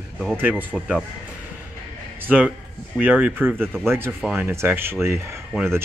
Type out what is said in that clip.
The whole table's flipped up. So we already proved that the legs are fine. It's actually one of the